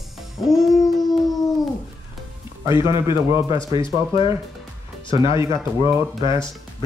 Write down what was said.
Ooh! Are you gonna be the world best baseball player? So now you got the world best.